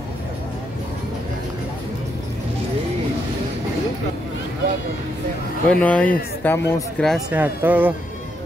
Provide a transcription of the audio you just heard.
Bueno, ahí estamos, gracias a todos.